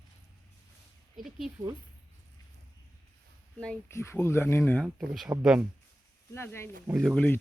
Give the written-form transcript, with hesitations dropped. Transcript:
এটা কি ফুল? নাই। কি ফুল জানি না, তবে সাবধান। না, যাইনি। ওই যেগুলো।